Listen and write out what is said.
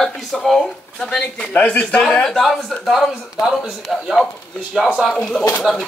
Piezen gewoon. Dan ben ik dit. Dat is die Dus daarom is jouw zaak om te overtuigen.